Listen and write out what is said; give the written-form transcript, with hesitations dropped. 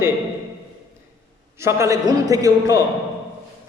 সকালে ঘুম থেকে উঠো।